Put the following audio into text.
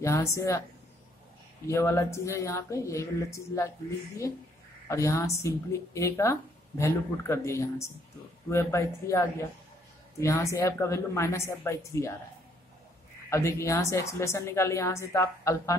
यहाँ से ये वाला चीज़ है, यहाँ पे यही वाला चीज़ लिख दिए और यहाँ सिंपली ए का वैल्यू पुट कर दिए यहाँ से, तो 2F/3 आ गया। तो यहाँ से एफ का वैल्यू -F/3 आ रहा है। अब देखिए यहाँ से एक्सेलरेशन निकालिए यहाँ से, तो आप अल्फा।